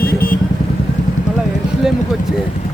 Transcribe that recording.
మళ్ళీ యెరూషలేముకి వచ్చి.